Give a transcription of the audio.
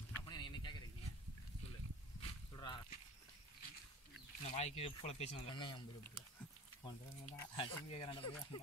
அப்படின்னு என்ன கேட்குறீங்க? சொல்லு, சொல்கிறா. நான் வாய்க்கு போல பேசினு என்ன போன தடவை தான் கேட்குறான்.